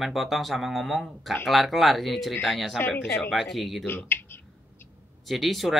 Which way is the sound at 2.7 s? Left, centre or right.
Left.